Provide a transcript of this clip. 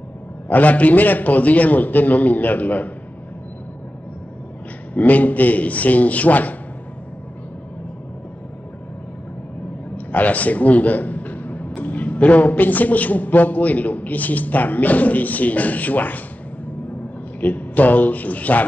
A la primera podríamos denominarla mente sensual. A la segunda, pero pensemos un poco en lo que es esta mente sensual que todos usamos.